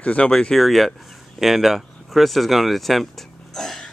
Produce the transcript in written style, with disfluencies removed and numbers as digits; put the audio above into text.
Because nobody's here yet. And Chris is going to attempt.